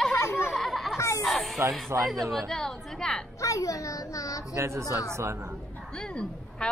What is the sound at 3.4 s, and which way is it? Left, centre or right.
A child's voice, left.